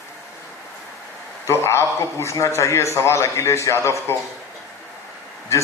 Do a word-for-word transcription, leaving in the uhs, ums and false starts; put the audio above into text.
तो आपको पूछना चाहिए सवाल अखिलेश यादव को। जिस।